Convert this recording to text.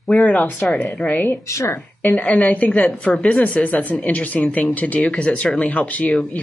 where it all started, right? Sure. And I think that for businesses, that's an interesting thing to do because it certainly helps you.